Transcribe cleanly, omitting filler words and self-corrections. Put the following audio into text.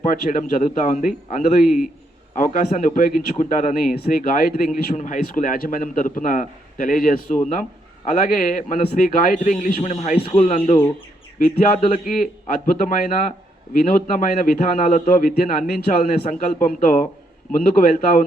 ఏర్పాటు చేయడం జరుగుతూ ఉంది. అందరూ ఈ అవకాశాన్ని ఉపయోగించుకుంటారని Shri Gayatri English medium high school యాజమాన్యం తరపున తెలియజేస్తూ ఉన్నాం. అలాగే మన Shri Gayatri English medium high school నందు విద్యార్థులకి అద్భుతమైన వినూత్నమైన విధానాలతో విద్యను అందించాలనే సంకల్పంతో ముందుకు వెళ్తా.